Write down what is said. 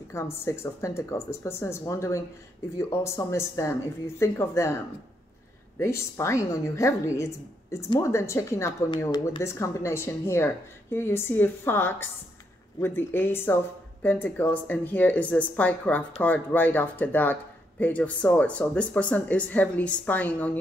Becomes Six of Pentacles. This person is wondering if you also miss them, if you think of them. They're spying on you heavily. It's more than checking up on you with this combination here. Here you see a fox with the Ace of Pentacles, and here is a spycraft card right after that, Page of Swords. So this person is heavily spying on you.